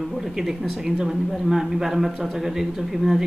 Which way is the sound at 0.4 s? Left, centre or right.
Centre.